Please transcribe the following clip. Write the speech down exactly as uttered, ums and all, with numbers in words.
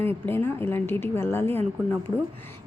ఎప్పుడైనా ఇలాంటి వీటికి వెళ్ళాలి అనుకున్నప్పుడు.